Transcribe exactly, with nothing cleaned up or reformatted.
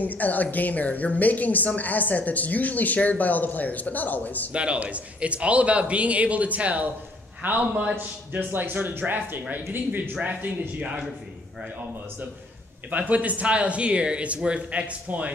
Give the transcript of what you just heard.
A, a game area. You're making some asset that's usually shared by all the players, but not always. Not always. It's all about being able to tell how much, just like sort of drafting, right? If you think if you're drafting the geography, right, almost, of if I put this tile here, it's worth X points.